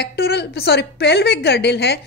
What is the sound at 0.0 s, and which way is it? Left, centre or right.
A woman's voice, left.